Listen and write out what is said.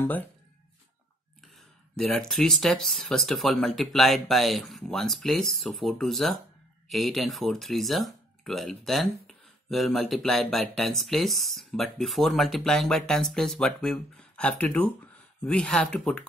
Number. There are three steps. First of all, multiply it by ones place. So 4 2s are 8 and 4 3s are 12. Then we'll multiply it by tens place. But before multiplying by tens place, what we have to do? We have to put